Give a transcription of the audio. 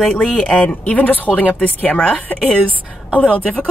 Lately, and even just holding up this camera is a little difficult.